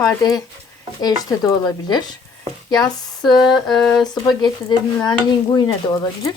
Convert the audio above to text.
Sade erişte de olabilir. Yassı spagetti denilen linguine de olabilir.